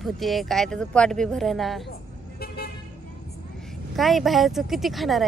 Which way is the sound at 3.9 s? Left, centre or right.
Centre.